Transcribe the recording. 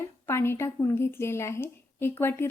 पाणी टाकून घेतलेलं आहे. एक वाटी.